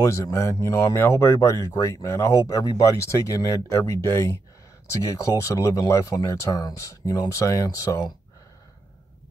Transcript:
Is it, man? You know what I mean? I hope everybody's great, man. I hope everybody's taking their every day to get closer to living life on their terms. You know what I'm saying? So.